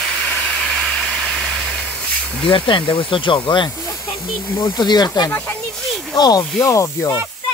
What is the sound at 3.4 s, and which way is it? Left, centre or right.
Speech, left.